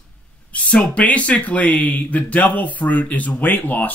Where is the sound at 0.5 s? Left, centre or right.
Left.